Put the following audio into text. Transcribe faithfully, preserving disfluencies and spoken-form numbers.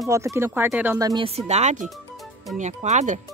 Volto aqui no quarteirão da minha cidade, da minha quadra.